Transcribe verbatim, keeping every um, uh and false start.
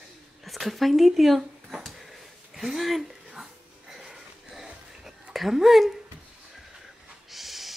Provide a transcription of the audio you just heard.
Let's go find Titio. Come on. Come on.